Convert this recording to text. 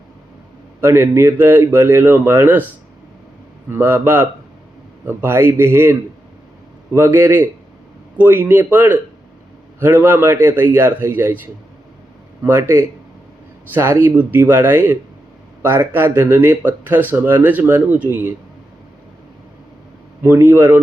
અને નિર્દય બનેલો માણસ મા બાપ, ભાઈ બહેન વગેરે કોઈને પણ હણવા માટે તૈયાર થઈ જાય છે. માટે સારી બુદ્ધિવાળાએ પારકા ધનને પથ્થર સમાન જ માનવું જોઈએ. મુનિવરો.